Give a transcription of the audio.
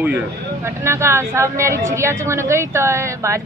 हुई है? घटना का साहब मेरी चिड़िया चुगन गई तो।